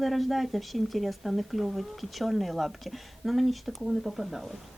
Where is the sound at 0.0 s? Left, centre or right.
Centre.